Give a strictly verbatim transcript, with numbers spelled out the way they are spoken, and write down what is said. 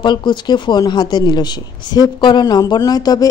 কপাল কুঁচকে ফোন হাতে নিল সে। সেভ করা নম্বর নয়, তবে।